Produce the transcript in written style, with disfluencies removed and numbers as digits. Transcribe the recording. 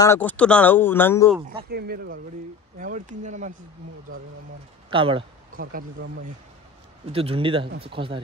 डाँडा कस्तो डाँडा हौ नाङ्गो। ठ्याक्कै मेरो घरबाट यहाँबाट 3 जना मान्छे झरेर मरे। कहाँबाट? खर काट्ने क्रममा यहाँ। त्यो झुन्डी त खस्दाखेरि।